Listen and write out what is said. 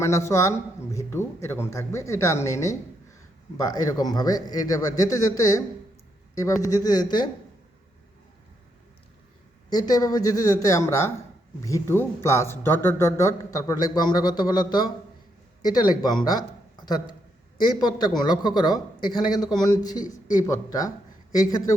Minus one V two এরকম থাকবে। এটা আর নেই নেই বা এরকমভাবে এটা যেতে যেতে, এভাবে যেতে যেতে, এটা এভাবে যেতে যেতে আমরা V two plus dot dot dot dot, তারপর লিখবো আমরা কত বলতো? এটা লিখবো আমরা, অর্থাৎ এই পদটা কমন, লক্ষ্য করো, এখানে কিন্তু কমন নিচ্ছি এই পদটা। এই ক্ষেত্রে।